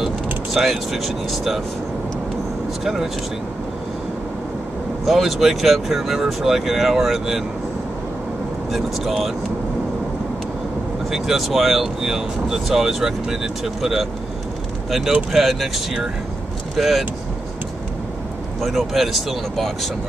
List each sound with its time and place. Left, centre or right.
0.0 s speech: centre
2.8 s speech: centre
5.0 s speech: centre
8.7 s speech: centre
11.1 s speech: centre
18.6 s speech: centre